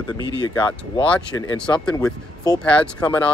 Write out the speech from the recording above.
The media got to watch, and something with full pads coming on.